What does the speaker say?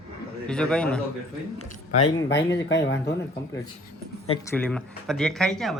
બીજું કંઈ નહીં. ભાઈને કંઈ વાંધો નથી, કમ્પ્લીટ છે એકચ્યુઅલીમાં, પણ દેખાય ક્યાં?